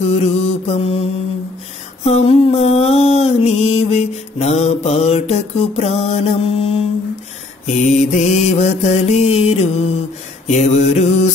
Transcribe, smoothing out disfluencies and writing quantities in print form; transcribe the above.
రూపం. అమ్మా నీవే నా పాటకు ప్రాణం, ఈ దేవతలేరు ఎవరు.